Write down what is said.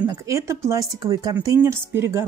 Это пластиковый контейнер с перегородкой.